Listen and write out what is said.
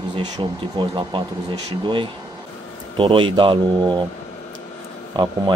48 de volți la 42. Toroidalul acum